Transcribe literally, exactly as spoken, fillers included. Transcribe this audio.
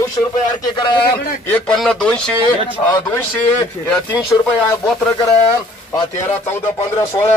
दोनशे रुपये आर के करा. एक पन्नास दोनशे, अ, दोनशे, अ, तीनशे रुपये बोत्र करा. अ, तेरा, चौदा, पंधरा, सोळा.